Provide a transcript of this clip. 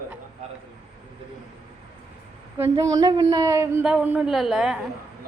கொஞ்சம் முன்ன பின்ன இருந்தால் ஒன்றும் இல்லைல்ல.